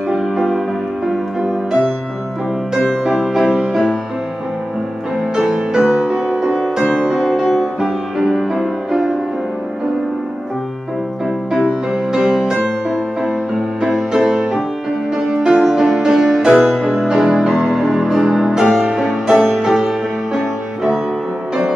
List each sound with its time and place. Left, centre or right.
0.1 s music: centre
3.1 s music: centre
5.3 s music: centre
11.5 s music: centre
13.9 s music: centre
19.3 s music: centre
19.6 s music: centre